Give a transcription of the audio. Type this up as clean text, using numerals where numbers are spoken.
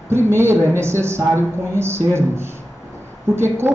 Primeiro é necessário conhecermos, porque como